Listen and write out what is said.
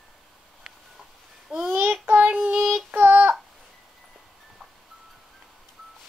ニコニコ。